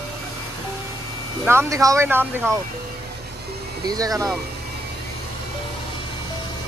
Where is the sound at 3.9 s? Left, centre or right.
Centre.